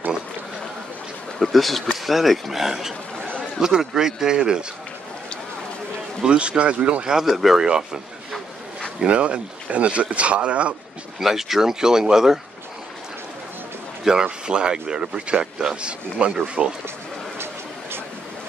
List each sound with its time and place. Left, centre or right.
1.4 s speech: centre; by 4.6 s right
6.2 s speech: right
7.1 s speech: centre
7.6 s speech: centre
9.0 s speech: right
11.1 s speech: centre
14.0 s speech: centre